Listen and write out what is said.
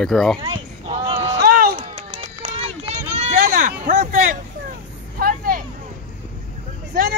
Girl. Oh! Jenna, perfect. Perfect. Center.